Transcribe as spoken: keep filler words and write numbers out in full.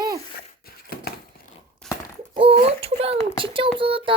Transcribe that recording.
오, 초장 진짜 없어졌다.